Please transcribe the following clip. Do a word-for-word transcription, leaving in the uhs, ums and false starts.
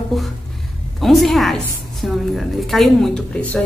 por onze reais, se não me engano. Ele caiu muito o preço.